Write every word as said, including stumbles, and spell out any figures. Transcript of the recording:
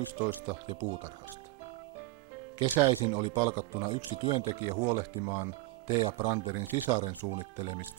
Puistoista ja puutarhasta. Kesäisin oli palkattuna yksi työntekijä huolehtimaan T A. Brandbergin sisaren suunnittelemista.